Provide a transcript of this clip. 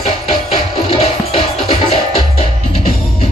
(no speech)